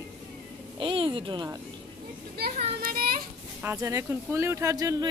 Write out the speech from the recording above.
এই যে ডোনাট। আজান এখন কোলে ওঠার জন্য।